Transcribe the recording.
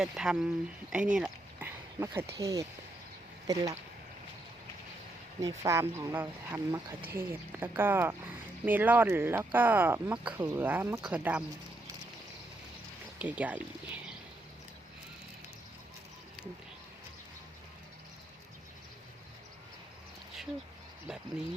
ทำไอ้นี่แหละ มะเขือเทศ เป็นหลัก ในฟาร์มของเราทำมะเขือเทศ แล้วก็เมลอนแล้วก็มะเขือดำ ใหญ่ๆ ชึบแบบนี้